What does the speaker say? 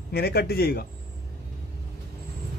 ഇങ്ങനെ കട്ട് ചെയ്യുക.